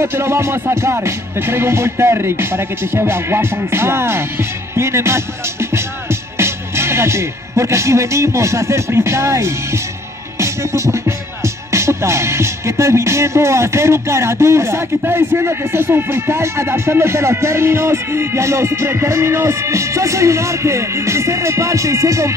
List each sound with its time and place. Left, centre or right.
0.0 s music: right